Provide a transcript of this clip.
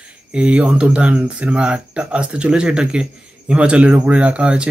এই অন্তর্ধান সিনেমা একটা আসতে চলেছে, এটাকে হিমাচলের ওপরে রাখা হয়েছে।